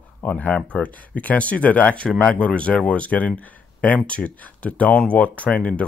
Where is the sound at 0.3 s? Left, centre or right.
Left.